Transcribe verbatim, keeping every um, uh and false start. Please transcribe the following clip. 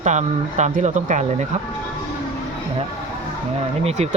ตามตามที่เราต้องการเลยนะครับ นะฮะ อ่านี่มีฟิลเตอร์